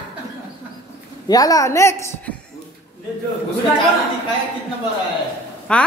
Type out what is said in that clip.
Yalla, next. उसका चाबी दिखाया कितना बड़ा है। हाँ?